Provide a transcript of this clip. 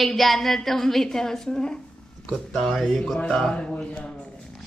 एक जानवर तुम भी थे उसमें। कुत्ता है ये, कुत्ता।